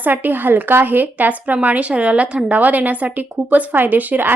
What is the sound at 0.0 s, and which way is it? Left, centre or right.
A woman's voice, right.